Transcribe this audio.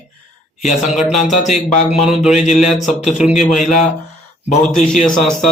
या संघटनांचाच एक भाग म्हणून धुळे जिल्ह्यात सप्तशृंगी महिला बहुउद्देशीय संस्था.